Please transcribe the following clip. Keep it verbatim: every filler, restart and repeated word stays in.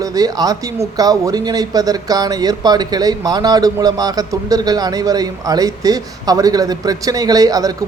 அதிமுக ஒருங்கிணைப்பதற்கான ஏற்பாடுகளை மாநாடு மூலமாக தொண்டர்கள் அனைவரையும் அழைத்து அவர்களது பிரச்சனைகளை அதற்கு.